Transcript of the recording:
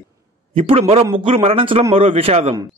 ఇప్పుడు మరో ముగ్గురు మరణించడం మరో విషాదం.